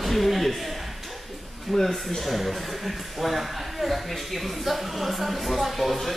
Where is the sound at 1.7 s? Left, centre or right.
Centre.